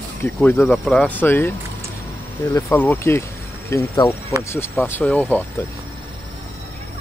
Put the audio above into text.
Que cuida da praça aí, ele falou que quem está ocupando esse espaço é o Rotary.